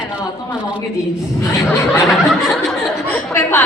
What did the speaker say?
เราต้องมาร้องอยู่ดี ไปฝาก